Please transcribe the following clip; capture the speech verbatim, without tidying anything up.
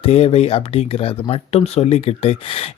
தேவை அப்படிங்கிறத மட்டும் சொல்லிக்கிட்டு.